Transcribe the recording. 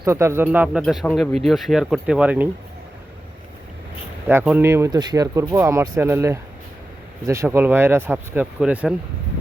ব্যস্ততার জন্য আপনাদের সঙ্গে ভিডিও শেয়ার করতে পারিনি, এখন নিয়মিত শেয়ার করব। আমার চ্যানেলে যে সকল ভাইয়েরা সাবস্ক্রাইব করেছেন।